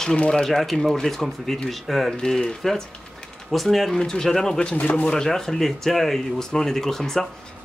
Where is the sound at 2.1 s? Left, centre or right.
Centre.